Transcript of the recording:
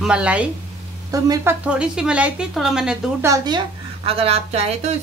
मलाई। तो मेरे पास थोड़ी सी मलाई थी, थोड़ा मैंने दूध डाल दिया। अगर आप चाहे तो।